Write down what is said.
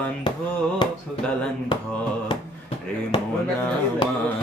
বান্ধ দালান ঘর রে মন আমার।